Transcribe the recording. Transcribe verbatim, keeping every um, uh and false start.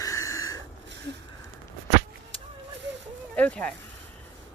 Okay.